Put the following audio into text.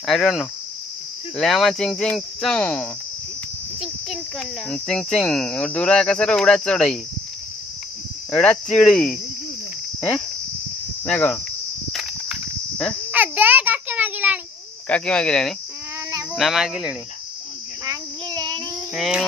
I don't know. ଲେମା ଚିଂ ଚିଂ ଚଂ। ଚିଂ ଚିଂ ଦୂର ଆକାଶରେ ଉଡ଼ା ଚଢ଼େଇ, ଏଟା ଚିଡ଼ି। ନା କଣ? କାକି ମାଗିଲାଣି। କାକି ମାଗିଲାଣି ନା ମାଗିଲେଣି? ମାଗିଲେଣି।